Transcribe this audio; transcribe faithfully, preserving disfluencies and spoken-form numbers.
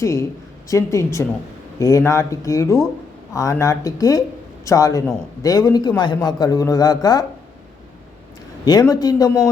చింతించును. ఏనాటి కీడు ఆనాటికి చాలును. దేవునికి మహిమ కలుగునుగాక. ఏమి తిందుమో?